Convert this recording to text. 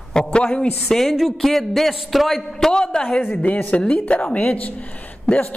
Ocorre um incêndio que destrói toda a residência, literalmente. Destrói.